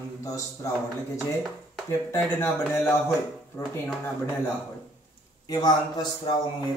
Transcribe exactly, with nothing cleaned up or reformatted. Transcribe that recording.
અંતઃસ્ત્રાવો એટલે કે જે પેપ્ટાઇડના બનેલા હોય, પ્રોટીનોના બનેલા હોય, એવા અંતઃસ્ત્રાવોનું.